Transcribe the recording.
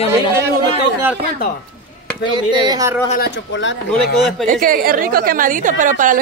Me tengo que dar cuenta, va. Pero mire, es arroz a la chocolate. No le quedó experiencia. Es que es rico quemadito, pero para los